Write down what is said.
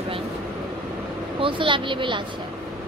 Wholesale available আছে।